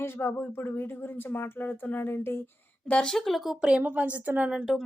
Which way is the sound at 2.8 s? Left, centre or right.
Centre.